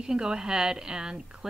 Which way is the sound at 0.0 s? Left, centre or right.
Centre.